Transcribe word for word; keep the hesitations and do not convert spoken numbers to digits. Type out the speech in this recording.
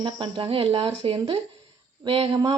என்ன பண்ணுறாங்க, எல்லோரும் சேர்ந்து வேகமாக.